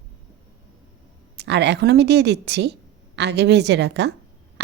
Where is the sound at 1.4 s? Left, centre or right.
Right.